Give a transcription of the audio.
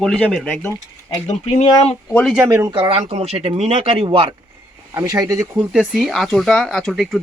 কলিজা মেরুন, একদম একদম প্রিমিয়াম কলিজা maroon colour, uncommon শাড়িটা, মিনাকারি ওয়ার্ক। আমি শাড়িটা যে খুলতেছি, আঁচলটা একটু।